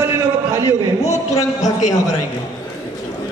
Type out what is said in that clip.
वाले लोग खाली हो गए, वो तुरंत भाग के यहाँ पर आएंगे।